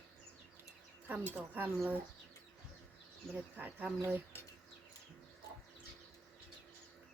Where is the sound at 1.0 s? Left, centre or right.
Right.